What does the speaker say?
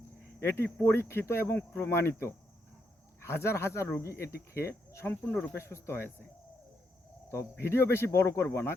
এটি পরীক্ষিত এবং প্রমাণিত, হাজার হাজার রোগী এটি খেয়ে সম্পূর্ণরূপে সুস্থ হয়েছে। তো ভিডিও বেশি বড় করব না।